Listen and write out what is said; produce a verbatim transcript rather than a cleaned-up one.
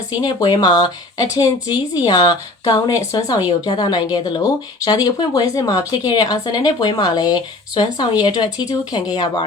စီနဲ့ပွဲမှာအထင်ကြီးစရာကောင်းတဲ့စွမ်းဆောင်ရည်ကိုပြသနိုင်ခဲ့သလိုရာသီအဖွင့်ပွဲစဉ်မှာဖြစ်ခဲ့တဲ့အာဆင်နယ်နဲ့ပွဲမှာလည်းစွမ်းဆောင်ရည်အတွက်ချီးကျူးခံခဲ့ရပါ။